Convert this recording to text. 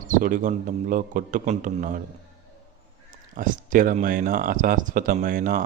సుడిగుండంలో కొట్టుకుంటున్నాడు. అస్థిరమైన, అశాశ్వతమైన.